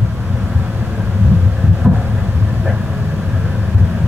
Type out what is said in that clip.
(no speech)